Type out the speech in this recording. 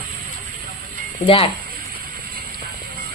দেখ।